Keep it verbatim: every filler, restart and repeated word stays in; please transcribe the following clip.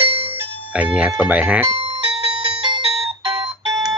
Bài nhạc và bài hát.